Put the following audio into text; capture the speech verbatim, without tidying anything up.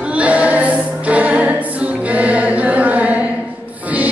Let's get together and